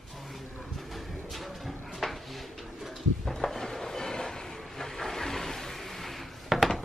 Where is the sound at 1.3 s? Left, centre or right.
Centre.